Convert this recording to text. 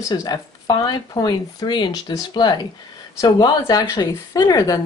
This is a 5.3 inch display. So while it's actually thinner than